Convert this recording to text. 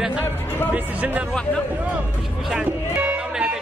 Mais سجلنا رواحنا نشوفوا واش عندنا. عطاونا هذا.